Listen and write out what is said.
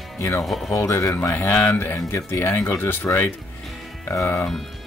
You know, hold it in my hand and get the angle just right.